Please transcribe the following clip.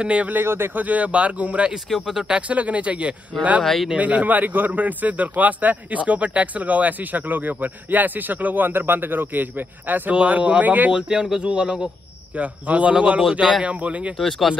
नेवले को देखो जो ये बाहर घूम रहा है, इसके ऊपर तो टैक्स लगने चाहिए। ये तो है ही नेवला। मेरी हमारी गवर्नमेंट से दरख्वास्त है, इसके ऊपर टैक्स लगाओ ऐसी शक्लों के ऊपर, या ऐसी शक्लों को अंदर बंद करो केज में, ऐसे बाहर घूमेंगे। तो अब हम बोलते हैं उनको, जू वालों को। क्या? जू वालों को बोलते हैं। हाँ, जू वालों को जाके हम बोलेंगे। तो इसको अंदर।